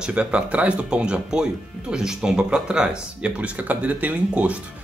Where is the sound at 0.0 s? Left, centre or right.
Right.